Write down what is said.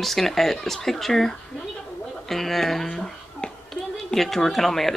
Just gonna edit this picture and then get to work on all my other